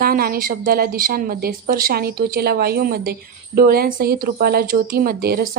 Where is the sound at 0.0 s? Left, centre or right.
Right.